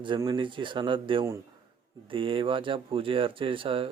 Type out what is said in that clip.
जमिनीची सनद देऊन देवाच्या पूजे अर्चेचा.